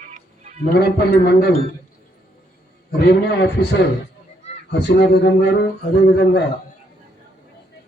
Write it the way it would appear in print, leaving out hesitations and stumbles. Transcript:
Mogudampally mandal revenue officer Hasina Begum గారు, అదేవిధంగా.